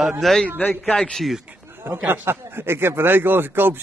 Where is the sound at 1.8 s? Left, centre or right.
Right.